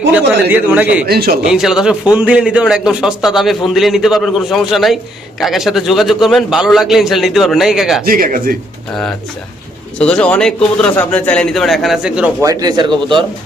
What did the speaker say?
কোনো কথা নেই, দিয়ে দেবো নাকি? ইনশাল্লাহ। ইনশাল্লাহ। দর্শক ফোন দিলে নিতে পারবেন, একদম সস্তা দামে ফোন দিলে নিতে পারবেন, কোনো সমস্যা নাই। কাকার সাথে যোগাযোগ করবেন, ভালো লাগলে ইনশাল্লাহ নিতে পারবেন, নাকি কাকা? জি কাকা, জি। আচ্ছা, তো দর্শক অনেক কবুতর আছে, আপনার চাইলে নিতে পারেন। এখানে আছে একদম হোয়াইট রেসার কবুতর।